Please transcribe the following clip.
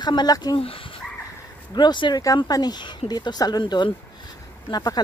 Pinakamalaking grocery company dito sa London.